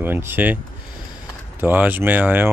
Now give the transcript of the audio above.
वंशी। तो आज मैं आया।